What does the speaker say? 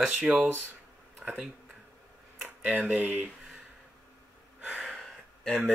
Celestials, I think, and they